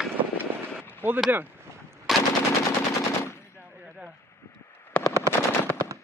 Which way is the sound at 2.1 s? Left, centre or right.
Centre.